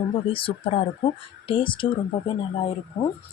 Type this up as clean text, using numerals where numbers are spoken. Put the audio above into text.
ரொம்பவே சூப்பராக இருக்கும். டேஸ்ட்டும் ரொம்பவே நல்லா இருக்கும்.